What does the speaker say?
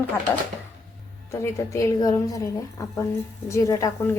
खातात. तर इथं तेल गरम झालेलं आहे, आपण जिरं टाकून.